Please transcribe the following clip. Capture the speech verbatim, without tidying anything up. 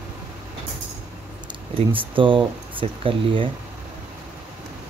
Rings तो set कर लिए।